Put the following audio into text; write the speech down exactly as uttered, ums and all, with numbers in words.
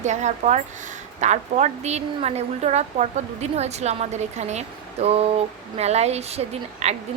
দেখার পর তারপর দিন মানে উল্টো রথ পরপর দুদিন হয়েছিল আমাদের এখানে। তো মেলায় সেদিন একদিন।